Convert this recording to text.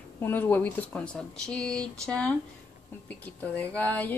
Unos huevitos con salchicha, un piquito de gallo.